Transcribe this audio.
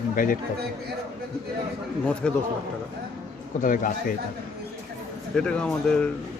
Budget কত? 9 থেকে 10 লাখ টাকা। কোথা থেকে আসে এটা? এটাকে আমাদের।